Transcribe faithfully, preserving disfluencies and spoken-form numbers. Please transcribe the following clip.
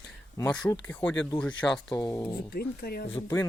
Маршрутки ходять дуже часто. Зупинка рядом. Зупинка.